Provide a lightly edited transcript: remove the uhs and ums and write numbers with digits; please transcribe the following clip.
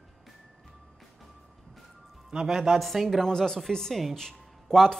Na verdade, 100 gramas é suficiente. 4